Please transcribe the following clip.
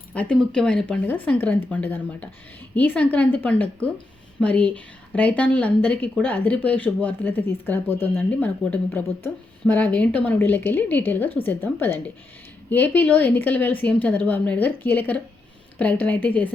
అతి ముఖ్యమైన పండుగ సంక్రాంతి పండుగ అనమాట. ఈ సంక్రాంతి పండుగకు మరి రైతన్నులందరికీ కూడా అదిరిపోయే శుభవార్తలు అయితే తీసుకురాబోతోందండి మన కూటమి ప్రభుత్వం. మరి అవేంటో మన వీడియోలోకి వెళ్ళి డీటెయిల్గా చూసేద్దాం పదండి. ఏపీలో ఎన్నికల వేళ సీఎం చంద్రబాబు నాయుడు గారు కీలక ప్రకటన అయితే చేశారు.